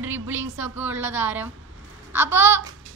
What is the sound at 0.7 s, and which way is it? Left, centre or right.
A woman's voice, centre.